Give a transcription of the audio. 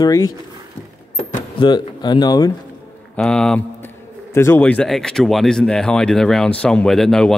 Three that are known. There's always that extra one, isn't there, hiding around somewhere that no one